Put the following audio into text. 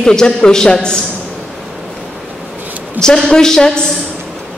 कि जब कोई शख्स।